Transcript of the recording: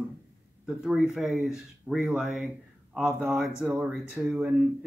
the three-phase relay of the auxiliary 2, and